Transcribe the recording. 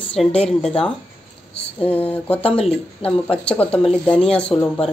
ரெண்டே ரெண்டு தான். கொத்தமல்லி, நம்ம பச்சை கொத்தமல்லி தனியாக சொல்லுவோம் பாருங்கள்.